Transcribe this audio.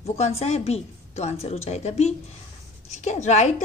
वो कौन सा है? बी, तो आंसर हो जाएगा बी। ठीक है, राइट।